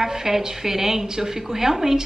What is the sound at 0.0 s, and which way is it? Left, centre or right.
A woman's voice, centre.